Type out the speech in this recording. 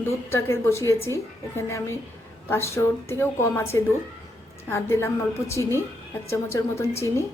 দুধটাকে বসিয়েছি, এখানে আমি 500 থেকেও কম আছে দুধ। আর দিলাম অল্প চিনি, 1 চামচের মতন চিনি।